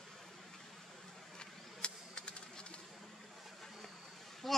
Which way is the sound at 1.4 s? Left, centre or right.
Left.